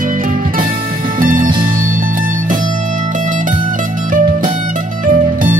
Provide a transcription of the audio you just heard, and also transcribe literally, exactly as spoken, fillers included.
(no speech)